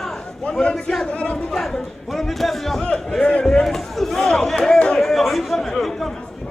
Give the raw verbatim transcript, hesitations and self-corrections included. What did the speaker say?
Put them together, put them together. Put them together, y'all. There it is. There it is. Keep coming, keep coming.